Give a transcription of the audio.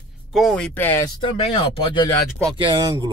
Com IPS também, ó, pode olhar de qualquer ângulo.